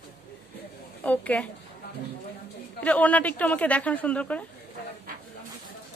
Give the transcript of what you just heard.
ওকে, এটা ওড়নাটা একটু আমাকে দেখান সুন্দর করে।